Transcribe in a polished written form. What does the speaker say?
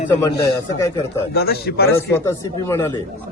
म्हणणं आहे, असं काय करताय? दादा, शिफारस मला स्वतः सीपी म्हणाले.